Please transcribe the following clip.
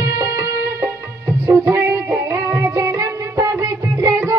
सुधर गया जन्म पवित्र।